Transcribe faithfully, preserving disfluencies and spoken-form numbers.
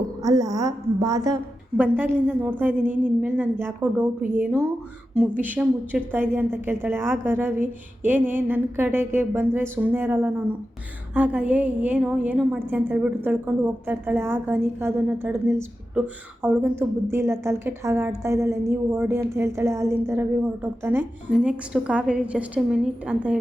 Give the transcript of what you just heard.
ಅಲ್ಲ, ಬಾದ ಬಂದಾಗಲಿಂದ ನೋಡ್ತಾ ಇದ್ದೀನಿ, ನಿನ್ನ ಮೇಲೆ ನನಗೆ ಯಾಕೋ ಡೌಟು, ಏನೋ ವಿಷಯ ಮುಚ್ಚಿಡ್ತಾ ಇದೆಯಾ ಅಂತ ಕೇಳ್ತಾಳೆ. ಆಗ ರವಿ, ಏನೇ ನನ್ನ ಕಡೆಗೆ ಬಂದರೆ ಸುಮ್ಮನೆ ಇರಲ್ಲ ನಾನು. ಆಗ ಏ ಏನೋ ಏನೋ ಮಾಡ್ತೀಯ ಅಂತ ಹೇಳ್ಬಿಟ್ಟು ತಳ್ಕೊಂಡು ಹೋಗ್ತಾ ಇರ್ತಾಳೆ. ಆಗ ಅನಿಕಾ ಅದನ್ನು ತಡೆದು ನಿಲ್ಲಿಸ್ಬಿಟ್ಟು, ಅವಳಿಗಂತೂ ಬುದ್ಧಿ ಇಲ್ಲ, ತಲೆಕೆಟ್ಟು ಹಾಗೆ ಆಡ್ತಾ ಇದ್ದಾಳೆ, ನೀವು ಹೊರಡಿ ಅಂತ ಹೇಳ್ತಾಳೆ. ಅಲ್ಲಿಂದ Ravi ಹೊರಟೋಗ್ತಾನೆ. Next Kaveri just a minute ಅಂತ ಹೇಳಿ.